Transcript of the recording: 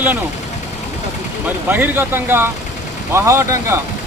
మరి బహిర్గతంగా బాహాటంగా.